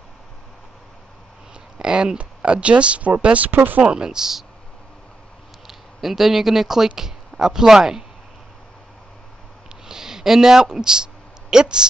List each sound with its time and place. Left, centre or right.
1.8 s speech: right
3.4 s speech: right
3.8 s speech: right
5.7 s speech: centre
9.8 s speech: centre